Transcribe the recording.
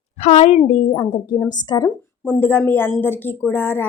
Hi అండి, అందరికీ నమస్కారం. ముందుగా మీ అందరికీ కూడా.